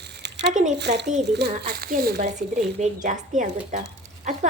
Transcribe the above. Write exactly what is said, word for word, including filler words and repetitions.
ಹಾಗೆಯೇ ಪ್ರತಿದಿನ ಅಕ್ಕಿಯನ್ನು ಬಳಸಿದರೆ ವೇಟ್ ಜಾಸ್ತಿ ಆಗುತ್ತಾ ಅಥವಾ?